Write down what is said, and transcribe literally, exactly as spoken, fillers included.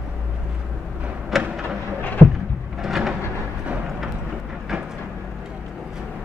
(no speech)